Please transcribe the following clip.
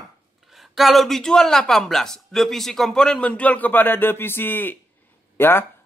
Kalau dijual 18, divisi komponen menjual kepada divisi ya.